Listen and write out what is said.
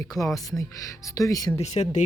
Класний. 189.